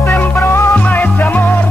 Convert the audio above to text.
En broma ese amor.